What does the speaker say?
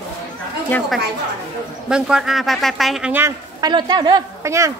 ຍ່າງໄປ ເບິ່ງກ່ອນ ໄປ ໄປ ໄປ ຍ່າງໄປລົດເຈົ້າເດີ ໄປຍ່າງ.